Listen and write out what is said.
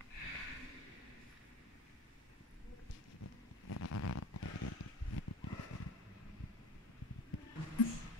(no speech)